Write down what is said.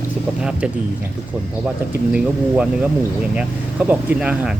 สุขภาพจะดีไงทุกคน เพราะว่าจะกินเนื้อวัวเนื้อหมูอย่างเงี้ยเขาบอกกินอาหาร